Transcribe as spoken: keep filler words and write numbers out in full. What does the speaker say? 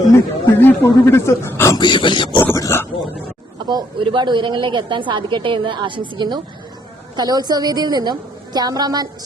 வெளியே போக விடு சார். அம்பியை வெளியே போக விடுடா. അപ്പോൾ ഒരുപാട് ഉയരങ്ങളിലേക്ക് എത്താൻ സാധിക്കട്ടെ എന്ന് ആശംസിക്കുന്നു. കലോത്സവ വേദിയിൽ നിന്നും ക്യാമറാമാൻ.